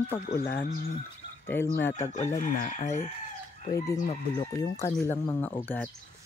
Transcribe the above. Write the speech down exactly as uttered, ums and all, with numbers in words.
Pag-ulan. Dahil nga tag-ulan na ay pwedeng mabulok yung kanilang mga ugat.